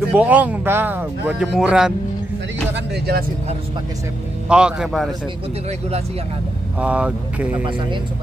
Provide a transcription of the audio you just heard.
Itu bohong dah, buat jemuran. Tadi juga kan udah jelasin harus pakai safety. Oke, Pak, safety. harus Ngikutin regulasi yang ada. Oke. Kita pasangin supaya.